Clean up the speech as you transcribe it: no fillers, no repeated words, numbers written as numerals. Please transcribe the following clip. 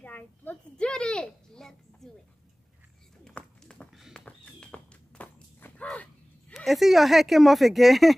Guys, let's do this. Let's do it. I see your hair came off again.